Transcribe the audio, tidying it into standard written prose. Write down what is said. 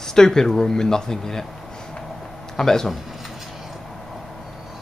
Stupid room with nothing in it. How about this one?